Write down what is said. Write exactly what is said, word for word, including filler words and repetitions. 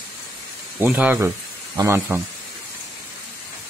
Und Hagel, am Anfang.